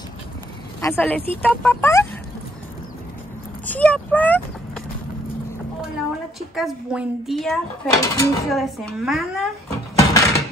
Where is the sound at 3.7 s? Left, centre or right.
Centre.